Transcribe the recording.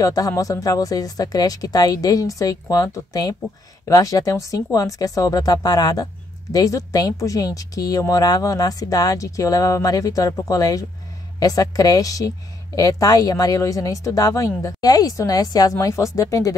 Eu tava mostrando pra vocês essa creche que tá aí desde não sei quanto tempo. Eu acho que já tem uns 5 anos que essa obra tá parada. Desde o tempo, gente, que eu morava na cidade, que eu levava a Maria Vitória pro colégio, essa creche tá aí. A Maria Heloísa nem estudava ainda. E é isso, né? Se as mães fossem depender.